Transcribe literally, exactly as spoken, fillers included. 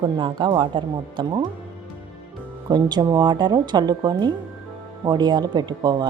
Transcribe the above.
కున్నాక water మొత్తము కొంచెం water చల్లుకొని వడియాలు పెట్టుకోవాలి.